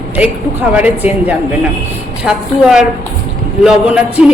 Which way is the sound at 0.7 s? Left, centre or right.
Centre.